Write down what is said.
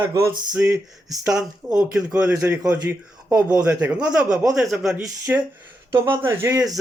Gorszy stan okien, jeżeli chodzi o wodę tego. No dobra, wodę zebraliście, to mam nadzieję, że